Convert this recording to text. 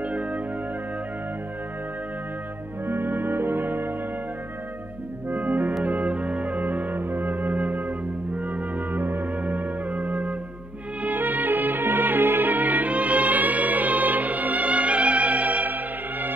(no speech)